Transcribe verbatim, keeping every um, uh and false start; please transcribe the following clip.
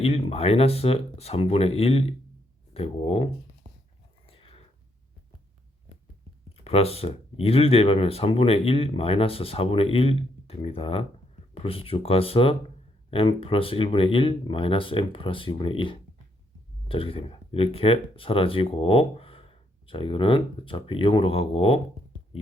일 마이너스 삼분의 일 되고 플러스 이를 대입하면 삼분의 일 마이너스 사분의 일 됩니다. 플러스 쭉 가서 n 플러스 일분의 일 마이너스 n 플러스 이분의 일. 자, 이렇게 됩니다. 이렇게 사라지고, 자, 이거는 어차피 영으로 가고.